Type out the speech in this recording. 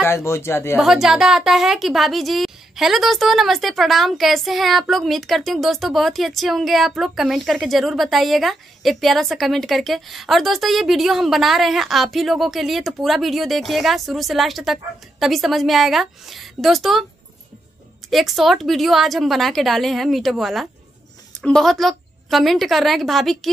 शिकायत बहुत ज्यादा आ रही है। बहुत ज़्यादा आता है कि भाभी जी। हेलो दोस्तों, नमस्ते, प्रणाम। कैसे हैं आप लोग? उम्मीद करती हूँ दोस्तों बहुत ही अच्छे होंगे। आप लोग कमेंट करके ज़रूर बताइएगा, एक प्यारा सा कमेंट करके। और दोस्तों ये वीडियो हम बना रहे हैं आप ही लोगों के लिए, तो पूरा वीडियो देखिएगा शुरू से लास्ट तक, तभी समझ में आएगा। दोस्तों एक शॉर्ट वीडियो आज हम बना के डाले हैं मीटअप वाला। बहुत लोग कमेंट कर रहे हैं कि भाभी।